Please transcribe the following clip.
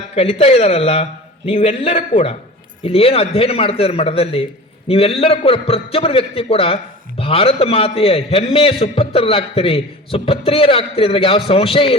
ಕಲಿತಾ ಇದ್ದಾರಲ್ಲ, ನೀವೆಲ್ಲರೂ ಕೂಡ ಇಲ್ಲಿ ಏನು ಅಧ್ಯಯನ ಮಾಡ್ತಿದ್ದಾರೆ ಮಠದಲ್ಲಿ, ನೀವೆಲ್ಲರೂ ಕೂಡ ಪ್ರತಿಯೊಬ್ಬರ ವ್ಯಕ್ತಿ ಕೂಡ ಭಾರತ ಮಾತೆಯ ಹೆಮ್ಮೆಯ ಸುಪುತ್ರರಾಗ್ತೀರಿ, ಸುಪುತ್ರಿಯರಾಗ್ತೀರಿ. ಇದ್ರಾಗ ಯಾವ ಸಂಶಯ.